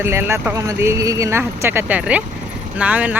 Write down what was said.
ಅಲ್ಲೆಲ್ಲ ತೊಗೊಂಬಂದು ಈಗಿನ ಹಚ್ಚಕತ್ಯಾರ್ರಿ. ನಾವೇನು.